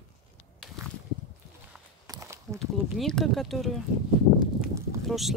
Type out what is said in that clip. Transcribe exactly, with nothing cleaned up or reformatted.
Вот клубника, которую в прошлый